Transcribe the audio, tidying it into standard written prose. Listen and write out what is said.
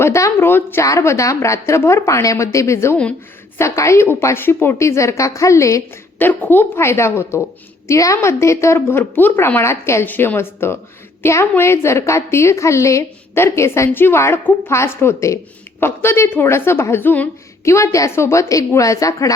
बदाम रोज 4 बदाम रात्रभर पाण्यामध्ये भिजवून सकाळी उपाशी पोटी जर का खाल्ले तर खूप फायदा होतो. तिळामध्ये तर भरपूर प्रमाणात कॅल्शियम असतं, त्यामुळे जर का तीळ खाल्ले तर केसांची वाढ खूप फास्ट होते. फक्त ते थोडंसं भाजून किंवा त्यासोबत एक गुळाचा खडा.